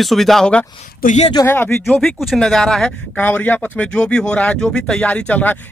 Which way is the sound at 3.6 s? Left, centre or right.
Centre.